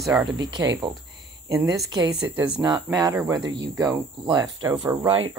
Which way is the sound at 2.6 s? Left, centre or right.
Centre.